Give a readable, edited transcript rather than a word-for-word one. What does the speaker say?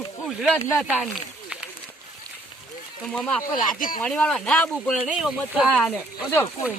ઉલર જ ના તાની. તો મામા, આપણે રાતે પાણી વાળવા ના આવવું પડે નહીં ઓમાં તો. તાને જો કોઈ.